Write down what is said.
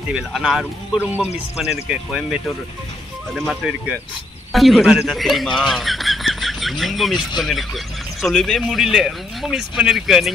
ஆனால் ரொம்ப ரொம்ப மிஸ் பண்ணிருக்கேன் கோயம்புத்தூர். அது மட்டும் இருக்கு தெரியுமா, ரொம்ப மிஸ் பண்ணிருக்கு, சொல்லவே முடியல, ரொம்ப மிஸ் பண்ணிருக்கேன்.